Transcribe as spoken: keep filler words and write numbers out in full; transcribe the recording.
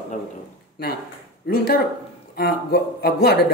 Tahu, tahu. Nah, lu ntar uh, gua uh, gua ada.